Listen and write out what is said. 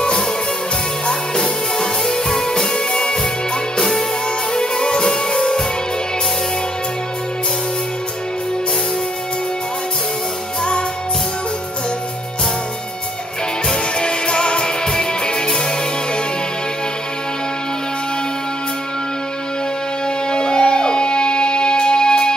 I feel love, I feel love, I feel love. Oh, I do. I'm not too quick. I pushed it all away.